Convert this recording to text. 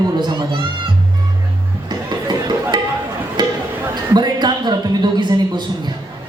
बोलो समाधान. बरं, एक काम करा, तुम्ही दोघी जणी बसून घ्या.